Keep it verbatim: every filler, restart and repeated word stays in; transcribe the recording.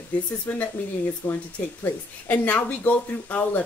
This is when that meeting is going to take place. And now we go through all of